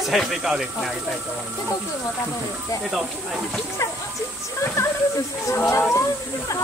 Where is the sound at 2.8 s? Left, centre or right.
Centre.